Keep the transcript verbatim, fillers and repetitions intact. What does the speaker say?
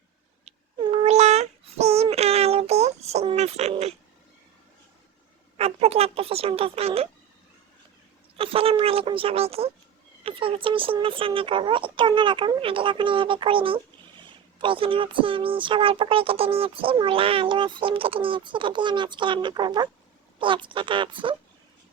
মূলা, সিম আর আলু দিয়ে শিং মাছ রান্না। অদ্ভুত লাগতেছে শুনতে, তাই না? আসসালামু আলাইকুম সবাইকে। আজকে হচ্ছে আমি শিং মাছ রান্না করব, একটু অন্যরকম, আগে কখনো এভাবে করি নাই। তো এখানে হচ্ছে আমি সব অল্প করে কেটে নিয়েছি, মূলা, আলু আর সিম কেটে নিয়েছি। এটা দিয়ে আমি আজকে রান্না করব। পেঁয়াজ কাটা আছে।